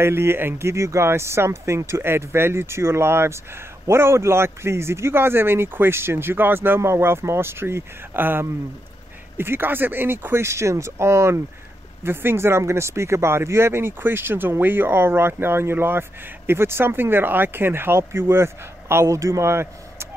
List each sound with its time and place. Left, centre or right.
0.0 s speech: right